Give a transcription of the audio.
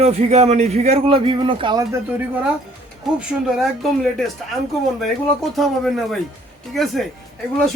Figure, মানে ফিগারগুলো বিভিন্ন colour দিয়ে তৈরি করা, খুব সুন্দর, একদম লেটেস্ট আনকমন ভাই। এগুলো কোথাও পাবেন না ভাই, ঠিক আছে? এগুলো।